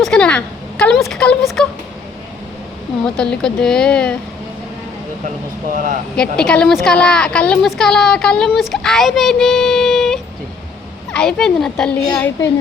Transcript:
మూసుకున్నా, కళ్ళు మూసుకో, కళ్ళు మూసుకో. అమ్మ తల్లి కొద్ది. కళ్ళు మూసుకోవాలా? గట్టి కళ్ళు మూసుకోవాలా, కళ్ళు మూసుకోవాలా, కళ్ళు మూసుకో. అయిపోయింది, అయిపోయింది నా తల్లి, అయిపోయింది.